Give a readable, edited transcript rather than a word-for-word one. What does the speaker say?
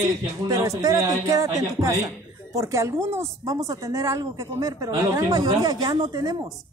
Pero espérate y quédate en tu casa, porque algunos vamos a tener algo que comer, pero la gran mayoría ya no tenemos.